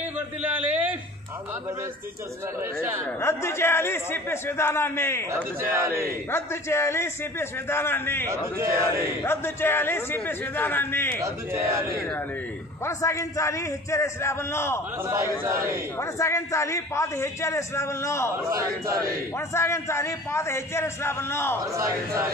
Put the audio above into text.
వర్ధిల్లాలి. రద్దు చేయాలి సిపిఎస్ విధానాన్ని, రద్దు చేయాలి సిపిఎస్ విధానాన్ని, రద్దు చేయాలి సిపిఎస్ విధానాన్ని, కొనసాగించాలి హెచ్ఆర్ఎస్ ల్యాబ్లను, కొనసాగించాలి పాత హెచ్ఆర్ఎస్ ల్యాబ్లను, కొనసాగించాలి పాత హెచ్ఆర్ఎస్ ల్యాబ్లను.